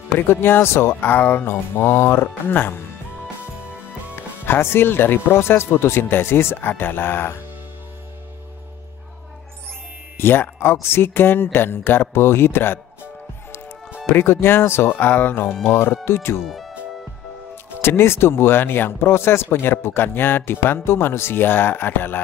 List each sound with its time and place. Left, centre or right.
0.3 s speech: left
4.5 s speech: left
10.1 s speech: left
14.0 s speech: left
16.4 s music: centre
17.6 s speech: left